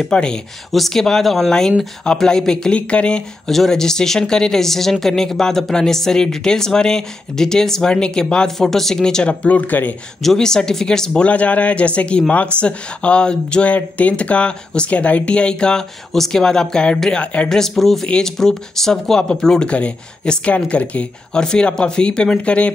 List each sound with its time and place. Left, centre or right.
0.0 s speech: centre
0.7 s speech: centre
3.4 s speech: centre; by 9.9 s left
10.2 s speech: centre
11.2 s speech: left; by 17.2 s centre
17.2 s speech: left
17.5 s speech: centre
19.7 s speech: left